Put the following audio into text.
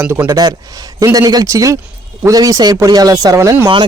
கலந்து கொண்டனர். இந்த நிகழ்ச்சியில் உதவி செயற்பொறியாளர் சரவணன்,